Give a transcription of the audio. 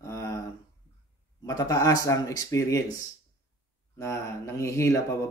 Matataas ang experience na nangihila pababa.